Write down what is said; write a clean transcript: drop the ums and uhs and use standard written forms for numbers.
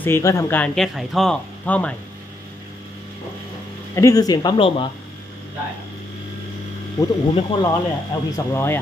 ซีก็ทำการแก้ไขท่อใหม่ อันนี้คือเสียงปั๊มลมเหรอ ได้ครับ โอ้โหไม่โคตรร้อนเลยอะ LP 200อ่ะ